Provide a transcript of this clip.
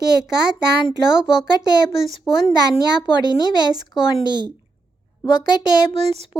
దాంట్లో 1 table spoon ధనియా పొడిని వేసుకోండి. 1 టేబుల్ స్పూన్.